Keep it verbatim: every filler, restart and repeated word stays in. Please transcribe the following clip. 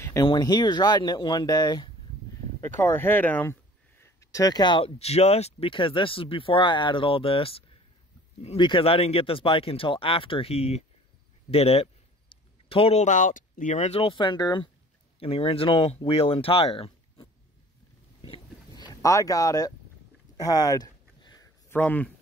And when he was riding it one day, a car hit him, took out, just because this is before I added all this, because I didn't get this bike until after he did it, totaled out the original fender and the original wheel and tire. I got it, had from